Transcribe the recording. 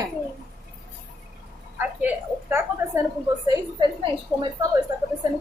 Sim. Aqui, o que está acontecendo com vocês, infelizmente, como ele falou, está acontecendo.